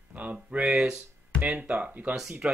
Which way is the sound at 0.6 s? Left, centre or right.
Centre.